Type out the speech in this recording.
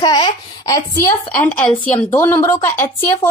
है HCF and LCM, दो नंबरों का HCF।